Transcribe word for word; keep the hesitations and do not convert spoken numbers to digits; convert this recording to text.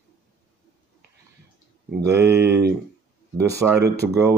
They decided to go.